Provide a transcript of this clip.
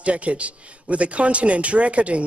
Decade, with the continent recording